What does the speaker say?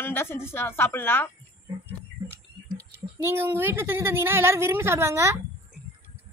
செஞ்சு சாப்பிடலாம். நீங்கள் உங்கள் வீட்டில் செஞ்சு தந்தீங்கன்னா எல்லாரும் விரும்பி சாப்பிடுவாங்க.